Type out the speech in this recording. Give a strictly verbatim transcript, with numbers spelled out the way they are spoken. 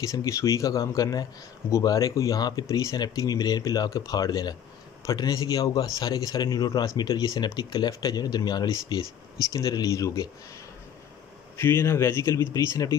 किस्म की सुई का काम करना है, गुब्बारे को यहाँ पे pre synaptic membrane पे ला के फाड़ देना है। फटने से क्या होगा, सारे के सारे न्यूरोट्रांसमीटर, ये सिनेप्टिक क्लेफ्ट है जो है ना दरमियान वाली स्पेस, इसके अंदर रिलीज हो गए। Fusion of vesicle with pre synaptic।